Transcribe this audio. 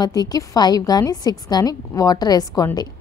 బాస్మతికి 5 కానీ 6 కానీ వాటర్ వేసుకోండి.